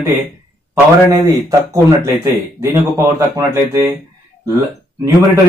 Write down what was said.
అంటే పవర్ అనేది తక్కువ ఉన్నట్లయితే, దీని యొక్క పవర్ తక్కువ ఉన్నట్లయితే న్యూమరేటర్.